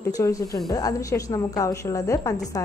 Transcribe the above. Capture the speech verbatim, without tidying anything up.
പൊട്ടിച്ചൊഴിച്ചിട്ടുണ്ട്. അതിനുശേഷം നമുക്ക് ആവശ്യമുള്ളത് പഞ്ചസാര.